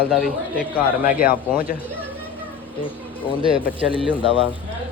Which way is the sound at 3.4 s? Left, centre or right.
Right.